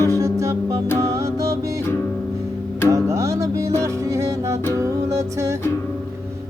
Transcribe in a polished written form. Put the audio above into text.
চাপা মাধবী, বাগান বিলাসী হেনা দুলেছে।